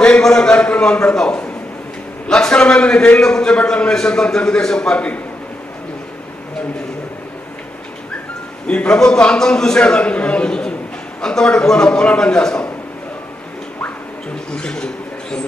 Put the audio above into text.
Jail భరో కార్యక్రమాన్ని పెడతాం. లక్షల మందిని జైల్లో కూర్చోబెట్టాలని మేము సిద్ధం తెలుగుదేశం పార్టీ. మీ ప్రభుత్వం అంతం చూసేదానికి మేము అంతవరకు కూడా పోరాటం చేస్తాం.